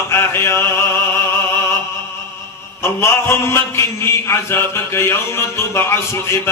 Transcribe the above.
أحيا۔ اللهم قني عذابك يوم تبعث۔